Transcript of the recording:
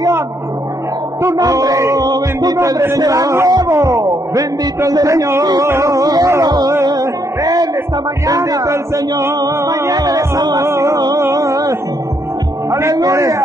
Tu nombre será nuevo. Bendito el Señor. Ven esta mañana. Bendito el Señor. Mañana de salvación. Aleluya.